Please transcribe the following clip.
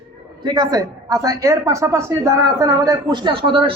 ঠিক আছে। আচ্ছা, এর পাশাপাশি যারা আছেন আমাদের কুষ্টিয়া সদরের।